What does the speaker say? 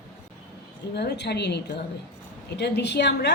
এইভাবে ছাড়িয়ে নিতে হবে। এটা দিশে আমরা।